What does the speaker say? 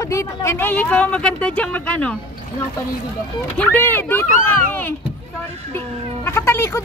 Dito, NA, ikaw ang maganda diyang mag-ano. Nakatalikod ako. Hindi, dito nga eh. Sorry po. Nakatalikod.